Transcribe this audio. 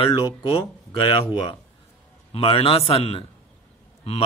लोक को गया हुआ। मरणासन्न।